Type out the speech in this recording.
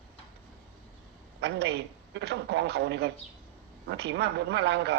ฝันได้อยู่เทิงกองเขานี่ก็ บางทีมาบนมาล่างก็